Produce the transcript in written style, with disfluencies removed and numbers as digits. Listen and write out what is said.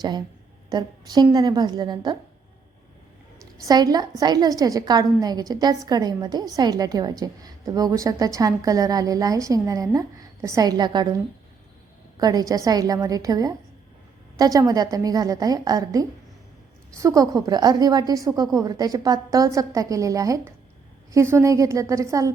आहे. तर शेंगदाणे भाजल्यानंतर साईडलाच ठेवायचे, काढून नाही घ्यायचे, त्याच कढईमध्ये साईडला ठेवायचे. तर बघू शकता छान कलर आलेला आहे शेंगदाण्यांना. तर साईडला काढून कढईच्या साईडलामध्ये ठेवूया. त्याच्यामध्ये आता मी घालत आहे अर्धी सुकं खोबरं, अर्धी वाटी सुकं खोबरं, त्याचे पातळ चकत्या केलेल्या आहेत. खिसूनही घेतलं तरी.